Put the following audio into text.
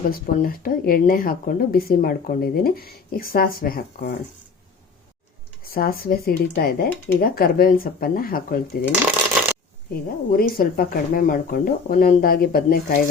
ಸ್ಪೂನಷ್ಟು ಎಣ್ಣೆ ಹಾಕ್ಕೊಂಡು ಬಿಸಿ ಮಾಡ್ಕೊಂಡಿದ್ದೀನಿ. ಈಗ ಸಾಸಿವೆ ಹಾಕ್ಕೊಳ್ಳೋಣ. ಸಾಸಿವೆ ಸಿಡಿತಾ ಇದೆ. ಈಗ ಕರ್ಬೇವಿನ ಸೊಪ್ಪನ್ನು ಹಾಕ್ಕೊಳ್ತಿದ್ದೀನಿ. ಈಗ ಉರಿ ಸ್ವಲ್ಪ ಕಡಿಮೆ ಮಾಡಿಕೊಂಡು ಒಂದೊಂದಾಗಿ ಬದನೆಕಾಯಿ.